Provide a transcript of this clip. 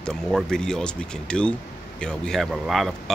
The more videos we can do. You know, we have a lot of